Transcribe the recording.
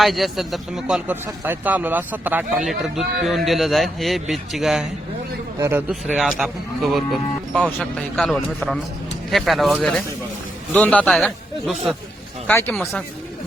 पाहिजे असेल तर तुम्ही कॉल करू शकता. चालूला 17-18 लिटर दूध पिऊन दिलं जाईल. हे बीचची गाय आहे. तर दुसरे गाय आता आपण कव्हर करू. पाहू शकता ही कालवड मित्रांनो, ठेप्याला वगैरे. दोन दात आहे का दुसरं? काय किंमत सांग?